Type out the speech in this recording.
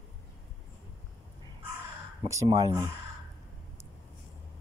Максимальный.